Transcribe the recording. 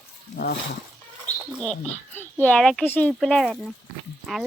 ആഹാ. ഏതൊക്കെ ഷേപ്പിലാ വരുന്നത്? നല്ല.